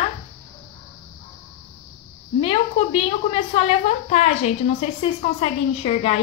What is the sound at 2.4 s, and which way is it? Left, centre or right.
A woman's voice, left.